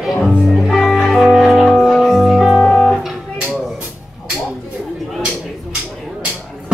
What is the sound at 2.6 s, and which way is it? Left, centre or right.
Music, centre.